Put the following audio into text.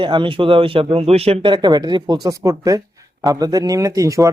আমি সোজা হিসাব, 200 এম্পিয়ার একটা battery full charge করতে আপনাদের নিম্নে 300 ওয়াট।